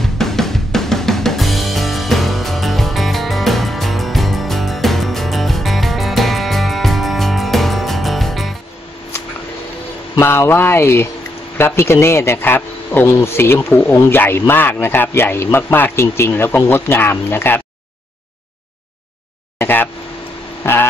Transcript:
มาไหว้ พระพิฆเนศนะครับ องค์สีชมพูองค์ใหญ่มากนะครับ ใหญ่มากๆจริง ๆ แล้วก็งดงามนะครับ